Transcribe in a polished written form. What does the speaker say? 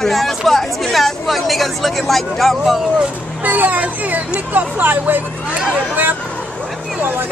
Mad as fuck. He mad as fuck. Niggas looking like Dumbo. Big ass ear. Nigga, go fly away with the big ear, blamp. You don't want.